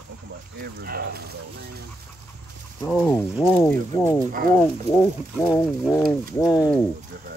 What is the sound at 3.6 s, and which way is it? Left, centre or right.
Speech, centre.